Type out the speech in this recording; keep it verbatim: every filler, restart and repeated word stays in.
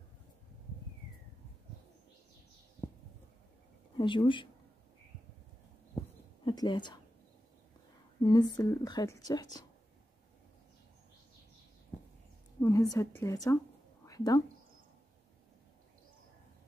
ها جوج، ها ثلاثة. ننزل الخيط لتحت ونهز هاد ثلاثة، وحده.